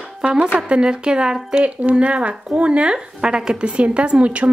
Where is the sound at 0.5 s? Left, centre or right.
Right.